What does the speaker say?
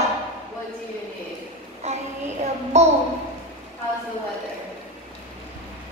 What do you need? I need a ball. How's the weather?